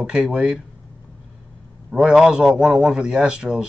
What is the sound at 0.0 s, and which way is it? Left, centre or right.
Speech, centre.